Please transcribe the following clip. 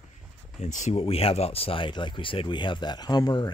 and see what we have outside. Like we said, we have that Hummer.